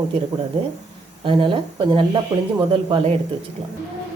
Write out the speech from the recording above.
ஊற்றிடக்கூடாது. அதனால் கொஞ்சம் நல்லா புழிஞ்சு முதல் பாலை எடுத்து வச்சுக்கலாம்.